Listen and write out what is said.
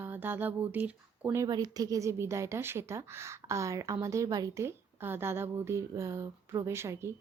দাদা বৌদির কনের বাড়ির থেকে যে বিদায়টা সেটা, আর আমাদের বাড়িতে দাদা বৌদির প্রবেশ আর কি।